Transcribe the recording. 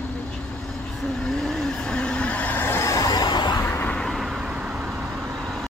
So beautiful.